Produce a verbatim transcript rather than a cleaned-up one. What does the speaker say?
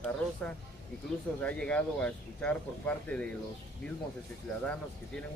Rosa. Incluso se ha llegado a escuchar por parte de los mismos este, ciudadanos que tienen.